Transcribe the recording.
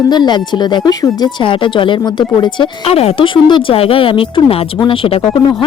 সুন্দর লাগছিল। দেখো সূর্যের ছায়াটা জলের মধ্যে পড়েছে। আর এত সুন্দর জায়গায় আমি একটু নাচবো না সেটা কখনো হয়?